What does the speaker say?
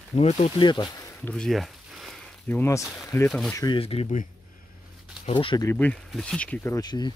Ну это вот лето, друзья. И у нас летом еще есть грибы. Хорошие грибы, лисички, короче, и.